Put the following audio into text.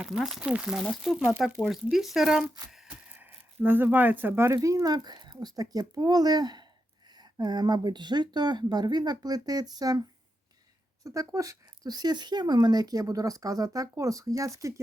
Наступна також з бісером. Називається барвінок. Ось таке поле, мабуть, жито, барвінок плететься. Це також тут всі схеми в мене, які я буду розказувати, також я скільки